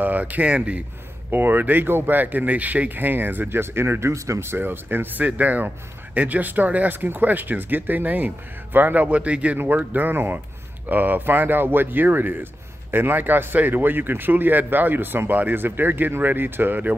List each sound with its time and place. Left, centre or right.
0.0 s speech: right
1.3 s speech: right